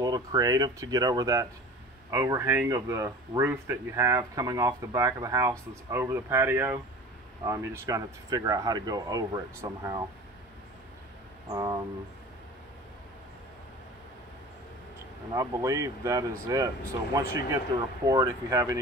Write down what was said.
A little creative to get over that overhang of the roof that you have coming off the back of the house that's over the patio. You're just going to have to figure out how to go over it somehow. And I believe that is it. So once you get the report, if you have any